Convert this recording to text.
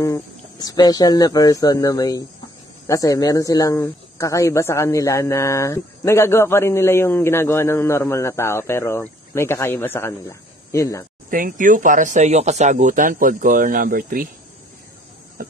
Special na person na may, kasi meron silang kakaiba sa kanila na nagagawa pa rin nila yung ginagawa ng normal na tao pero may kakaiba sa kanila. Yun lang. Thank you para sa iyong kasagutan, pod caller number 3.